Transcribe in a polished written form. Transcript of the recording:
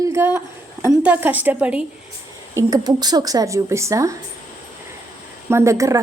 అంతా కష్టపడి ఇంకా బుక్స్ ఒకసారి చూపిస్తా. మన దగ్గర.